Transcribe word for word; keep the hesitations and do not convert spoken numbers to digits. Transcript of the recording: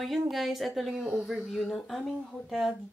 So yun guys, ito lang yung overview ng aming hotel.